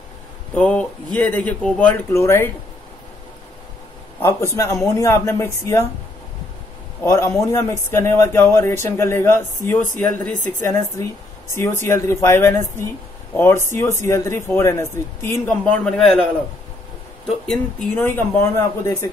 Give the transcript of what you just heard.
तो ये देखिए कोबाल्ट क्लोराइड, अब उसमें अमोनिया आपने मिक्स किया और अमोनिया मिक्स करने के बाद क्या होगा, रिएक्शन कर लेगा COCl3 6NH3, COCl3 5NH3 और COCl3 4NH3, तीन कंपाउंड बन गए अलग अलग। तो इन तीनों ही कंपाउंड में आपको देख सकते।